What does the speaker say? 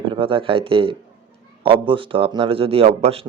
পেঁপের পাতা খাইতে অভ্যস্ত। আপনারা যদি অভ্যাস।